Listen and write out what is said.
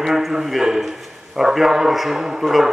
Direi, abbiamo ricevuto da